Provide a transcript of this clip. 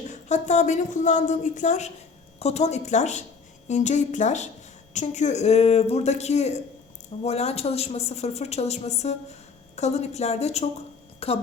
Hatta benim kullandığım ipler koton ipler, ince ipler. Çünkü buradaki volan çalışması, fırfır çalışması kalın iplerde çok kaba.